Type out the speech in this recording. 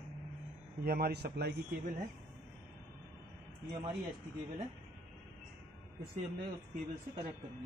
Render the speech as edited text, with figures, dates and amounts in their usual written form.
ये हमारी सप्लाई की केबल है, ये हमारी HT cable है, इससे हमने उस केबल से कनेक्ट कर दिया।